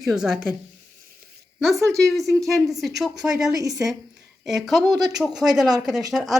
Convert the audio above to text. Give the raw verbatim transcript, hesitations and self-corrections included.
Zaten. Nasıl cevizin kendisi çok faydalı ise e, kabuğu da çok faydalı arkadaşlar.